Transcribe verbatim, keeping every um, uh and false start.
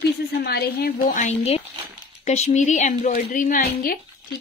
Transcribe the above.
Pieces हमारे हैं वो आएंगे कश्मीरी एम्ब्रॉयडरी में आएंगे, ठीक।